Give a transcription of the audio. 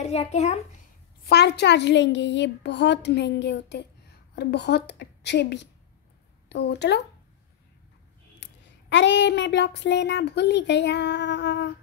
जाके हम fire charge लेंगे, ये बहुत महंगे होते और बहुत अच्छे भी। तो चलो, अरे मैं ब्लॉक्स लेना भूल ही गया।